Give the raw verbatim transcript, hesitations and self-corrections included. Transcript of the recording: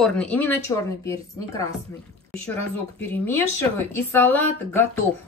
Черный, именно черный перец, не красный. Еще разок перемешиваю, и салат готов.